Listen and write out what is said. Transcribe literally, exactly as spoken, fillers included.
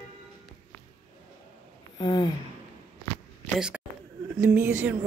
Mm. This the Museum.